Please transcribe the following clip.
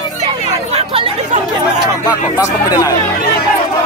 Back up, back up with the knife.